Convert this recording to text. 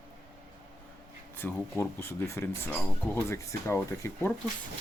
Цього корпусу диференціалу. Кого зацікавив такий корпус?